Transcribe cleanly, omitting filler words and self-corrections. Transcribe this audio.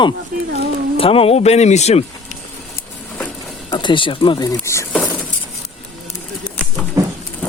Tamam, o benim işim. Ateş yapma benim işim.